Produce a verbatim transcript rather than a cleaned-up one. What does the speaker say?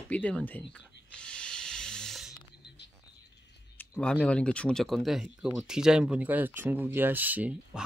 삐대면 되니까. 마음에 걸린 게 중국제 건데 이거 뭐 디자인 보니까 중국이야 씨. 와.